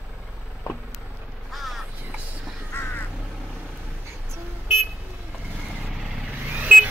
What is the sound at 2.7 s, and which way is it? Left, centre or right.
Crow, left.